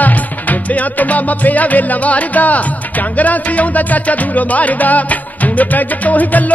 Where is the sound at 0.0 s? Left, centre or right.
Left.